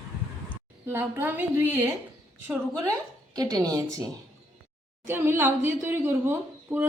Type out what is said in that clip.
লাউটা আমি ধুয়ে সরু করে কেটে নিয়েছি। আজকে আমি লাউ দিয়ে তৈরি করব পুরো।